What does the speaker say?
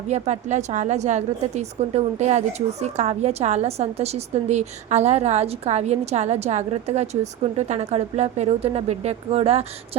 పట్ల చాలా జాగ్రత్త తీసుకుంటూ ఉంటే అది చూసి కావ్య చాలా సంతోషిస్తుంది. అలా రాజ్ కావ్యని చాలా జాగ్రత్తగా చూసుకుంటూ తన కడుపులో పెరుగుతున్న బిడ్డకు కూడా.